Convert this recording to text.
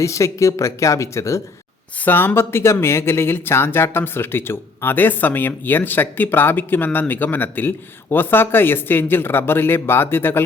പലിശയ്ക്ക് പ്രഖ്യാപിച്ചത് സാമ്പത്തിക മേഖലയിൽ ചാഞ്ചാട്ടം സൃഷ്ടിച്ചു. അതേസമയം യെൻ ശക്തി പ്രാപിക്കുമെന്ന നിഗമനത്തിൽ ഒസാക്ക എക്സ്ചേഞ്ചിൽ റബ്ബറിലെ ബാധ്യതകൾ.